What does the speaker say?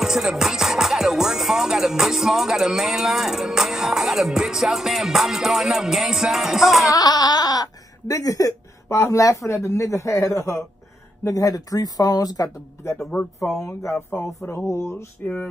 To the beach. I got a work phone, got a bitch phone, got a main line. I got a bitch out there and bomb throwing up gang signs. Nigga, but I'm laughing at the nigga had the three phones, got the work phone, got a phone for the whores, you know what I